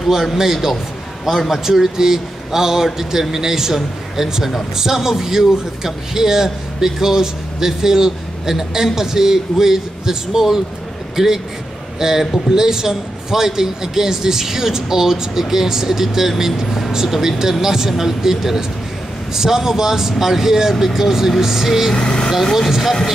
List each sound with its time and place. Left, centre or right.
0.4 s a man's voice: centre
4.7 s a man's voice: centre
21.9 s speech: left
22.4 s speech: centre